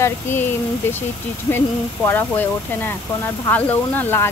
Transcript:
আর কি বেশি ট্রিটমেন্ট করা হয়ে ওঠে না এখন, আর ভালোও না লাগে।